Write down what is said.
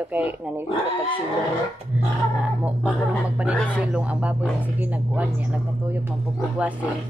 Kay nanilhig ko pagsilong, no. Na mo pa kuno magpanilig silong ang baboy na sige nagkuan niya, nagpatuyok man pug wasing.